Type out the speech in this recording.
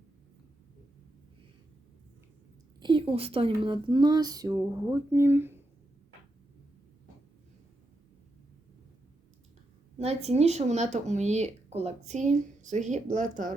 І остання монета на сьогодні. Найцінніша монета у моїй колекції — це Гібралтар.